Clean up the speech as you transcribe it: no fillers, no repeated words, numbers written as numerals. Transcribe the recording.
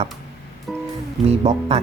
มีบล็อกปาก